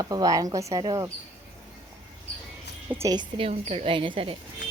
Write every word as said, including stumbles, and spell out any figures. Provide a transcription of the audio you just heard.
పాపం వారానికి ఒకసారో చేస్తూనే ఉంటాడు అయినా సరే.